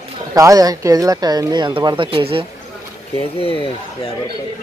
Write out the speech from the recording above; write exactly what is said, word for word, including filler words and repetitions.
కాదు, కేజీ లెక్క ఎన్ని ఎంత పడతా కేజీ? కేజీ యాభై రూపాయలు.